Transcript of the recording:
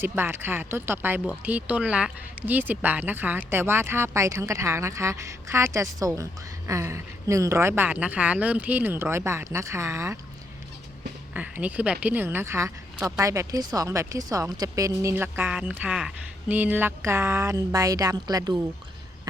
10 บาทค่ะ ต้นต่อไปบวกที่ต้นละ 20 บาทนะคะ แต่ว่าถ้าไปทั้งกระถางนะคะ ค่าจะส่ง100 บาทนะคะ เริ่มที่ 100 บาทนะคะ อันนี้คือแบบที่1นะคะ ต่อไปแบบที่ 2 แบบที่ 2 จะเป็นนิลการค่ะ นิลการใบดำกระดูก